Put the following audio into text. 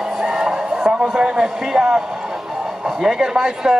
Samozrejme Fiat, Jägermeister.